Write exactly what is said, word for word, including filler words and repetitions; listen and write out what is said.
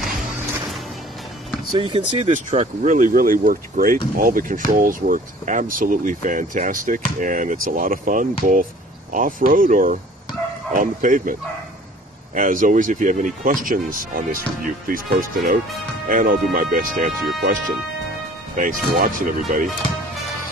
So you can see this truck really, really worked great. All the controls worked absolutely fantastic, and it's a lot of fun, both off-road or on the pavement. As always, if you have any questions on this review, please post a note, and I'll do my best to answer your question. Thanks for watching, everybody.